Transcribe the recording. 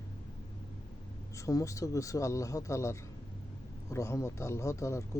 সমস্ত কিছু আল্লাহ তাআলার রহমত, আল্লাহ তাআলার।